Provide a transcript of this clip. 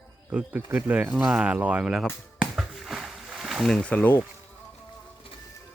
กึกกึกกึกเลยน่าลอยมาแล้วครับ หนึ่งสลูก